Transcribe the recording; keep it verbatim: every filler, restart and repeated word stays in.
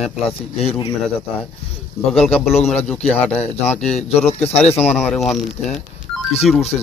पलासी, यही रूट मेरा जाता है। बगल का ब्लॉक मेरा जोकीहाट है, जहाँ के ज़रूरत के सारे सामान हमारे वहाँ मिलते हैं, इसी रूट से।